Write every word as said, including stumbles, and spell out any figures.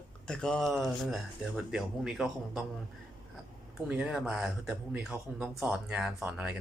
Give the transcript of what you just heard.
แต่ก็นั่นแหละ เดี๋ยวเดี๋ยวพรุ่งนี้ก็คงต้อง พรุ่งนี้ก็น่าจะมา แต่พรุ่งนี้เขาคงต้องสอนงานสอนอะไรกัน